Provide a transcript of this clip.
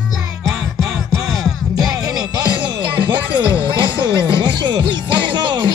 자, 여러분 박수, 박수, 박수, 박수. 삼성.